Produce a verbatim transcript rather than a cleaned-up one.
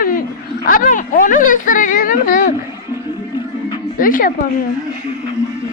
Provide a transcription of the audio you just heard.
Abi onu göstereceğim de. Hiç yapamıyorum.